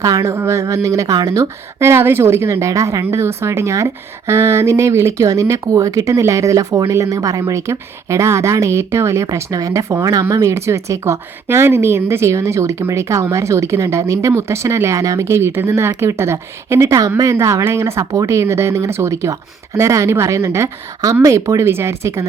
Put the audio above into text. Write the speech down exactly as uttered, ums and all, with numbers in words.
കാണു വന്നിങ്ങനെ കാണുന്നു. അന്നേരം അവർ ചോദിക്കുന്നുണ്ട്, എടാ രണ്ട് ദിവസമായിട്ട് ഞാൻ നിന്നെ വിളിക്കുക, നിന്നെ കിട്ടുന്നില്ലായിരുന്നല്ലോ ഫോണിലെന്ന് പറയുമ്പോഴേക്കും, എടാ അതാണ് ഏറ്റവും വലിയ പ്രശ്നം, എന്റെ ഫോൺ അമ്മ മേടിച്ച് വെച്ചേക്കുവാ, ഞാൻ ഇനി എന്ത് ചെയ്യുമെന്ന് ചോദിക്കുമ്പോഴേക്കും അവന്മാർ ചോദിക്കുന്നുണ്ട്, നിന്റെ മുത്തശ്ശനല്ലേ അനാമികയെ വീട്ടിൽ നിന്ന് ഇറക്കി വിട്ടത്, എന്നിട്ട് അമ്മ എന്താ അവളെ ഇങ്ങനെ സപ്പോർട്ട് ചെയ്യുന്നത് എന്നിങ്ങനെ ചോദിക്കുക. അന്നേരം അനി പറയുന്നുണ്ട്, അമ്മ എപ്പോഴും വിചാരിച്ചേക്കുന്നത്.